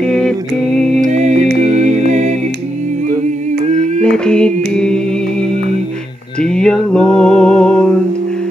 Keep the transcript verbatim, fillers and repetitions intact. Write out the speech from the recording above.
It be, let it be, dear Lord.